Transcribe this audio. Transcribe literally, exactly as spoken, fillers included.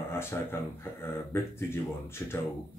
আশা আকাঙ্ক্ষা, ব্যক্তি জীবন সেটাও।